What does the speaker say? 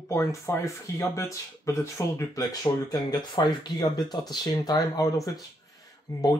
2.5 gigabit, but it's full duplex, so you can get 5 gigabit at the same time out of it. Both.